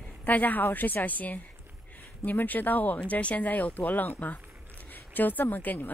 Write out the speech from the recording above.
大家好，我是小新。你们知道我们这儿现在有多冷吗？就这么跟你们。